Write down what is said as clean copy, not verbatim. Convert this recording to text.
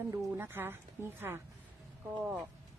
ดูนะคะ นี่ค่ะ ก็